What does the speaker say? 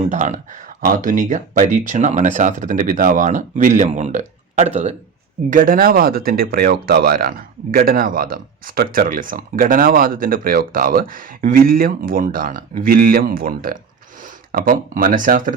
വുണ്ടാണ്. ആധുനിക പരീക്ഷണ മനഃശാസ്ത്രത്തിന്റെ പിതാവാണ് വില്യം വുണ്ട്. അടുത്തത് ഘടനാവാദത്തിന്റെ പ്രയോക്താവ് ആരാണ്? ഘടനാവാദം, സ്ട്രക്ചറലിസം. ഘടനാവാദത്തിന്റെ പ്രയോക്താവ് വില്യം വുണ്ടാണ്. വില്യം വുണ്ട്. അപ്പം മനഃശാസ്ത്ര